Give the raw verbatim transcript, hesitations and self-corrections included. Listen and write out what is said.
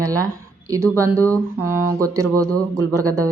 ಎಲ್ಲ ಇದು ಬಂದು ಗೊತ್ತಿರ್ಬೋದು ಗುಲ್ಬರ್ಗದವ್ರಿಗೆ.